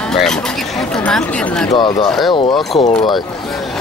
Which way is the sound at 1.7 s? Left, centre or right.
Centre.